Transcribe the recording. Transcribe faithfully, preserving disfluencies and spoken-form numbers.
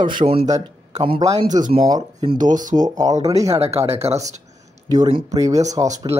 Have shown that compliance is more in those who already had a cardiac arrest during previous hospital.